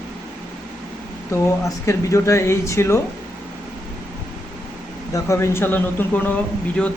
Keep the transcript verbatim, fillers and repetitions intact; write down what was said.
তো আজকের ভিডিওটা এই ছিল। দেখা হবে ইনশাল্লাহ নতুন কোনো ভিডিও।